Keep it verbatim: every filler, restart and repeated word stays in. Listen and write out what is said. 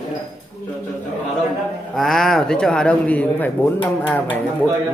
Chợ, chợ, chợ Hà Đông. À, thế chợ Hà Đông thì cũng phải bốn năm, à phải bốn.